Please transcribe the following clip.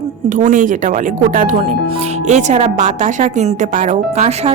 ধনে যেটা বলে গোটা ধনে। এছাড়া বাতাসা কিনতে পারো, কাঁসার।